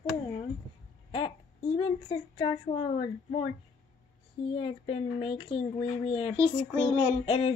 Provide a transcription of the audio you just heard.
Born, even since Joshua was born, he has been making wee wee and He's screaming. In his